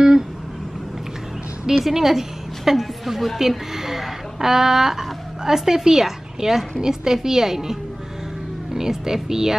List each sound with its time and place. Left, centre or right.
1.7 s a woman's voice: centre
8.7 s a woman's voice: centre